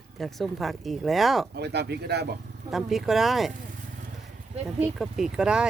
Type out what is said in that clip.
จากส้มผักอีกแล้ว เอาไปตามพริกก็ได้บอก ตำพริกก็ได้ ตำพริกกะปิก็ได้